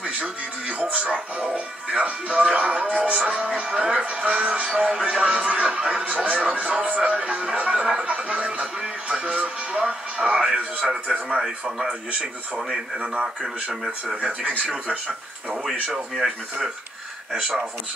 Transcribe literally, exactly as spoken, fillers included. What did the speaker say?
Weet je, die, die, die Hofstra. Oh. Ja? Ja, die Hofstra. Die, die, Hofstra, die Hofstra. Ah, ja, ze zeiden tegen mij van nou, je zingt het gewoon in en daarna kunnen ze met, uh, met die computers. Dan hoor je jezelf niet eens meer terug. En s'avonds.